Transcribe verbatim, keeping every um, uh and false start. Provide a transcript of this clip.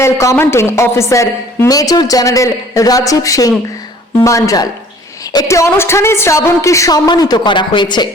Commanding officer Major General Rajiv Singh Mandral. একটি অনুষ্ঠানে শ্রাবণকে সম্মানিত করা হয়েছে।